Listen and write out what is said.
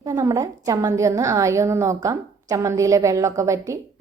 ഇപ്പം നമ്മുടെ ചമ്മന്തി ഒന്ന് ആയോ എന്ന് നോക്കാം. ചമ്മന്തിയിലെ വെള്ളമൊക്കെ വറ്റി.